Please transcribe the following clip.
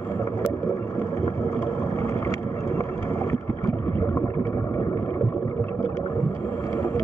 (no speech)